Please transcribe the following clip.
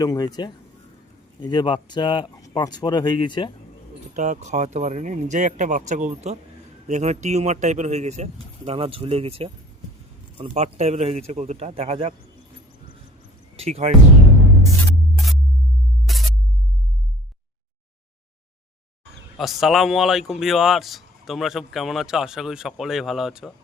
হয়েছে। এই যে বাচ্চা 5 পরে হয়ে গেছে, এটা খাওয়াতে পারেনি, নিজেই একটা বাচ্চা কবুতর, যেখানে টিউমার টাইপের হয়ে গেছে, দানা ঝুলে গেছে, মানে বাট টাইপের হয়ে গেছে কবুতরটা। দেখা যাক ঠিক হয়নি। আসসালামু আলাইকুম ভিউয়ার্স, তোমরা সব কেমন আছো? আশা করি সকলেই ভালো আছো।